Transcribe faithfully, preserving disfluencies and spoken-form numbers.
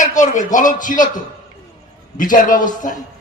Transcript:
করবে, গলদ ছিল তো বিচার ব্যবস্থায়।